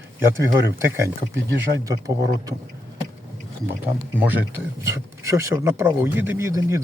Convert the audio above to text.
Я тобі говорив, тихенько під'їжджай до повороту. Бо там може, все, все, направо їдемо, їдемо, їдемо.